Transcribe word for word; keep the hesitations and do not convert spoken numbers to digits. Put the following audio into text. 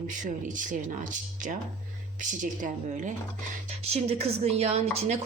Şöyle içlerini açacağım. Pişecekler böyle. Şimdi kızgın yağın içine.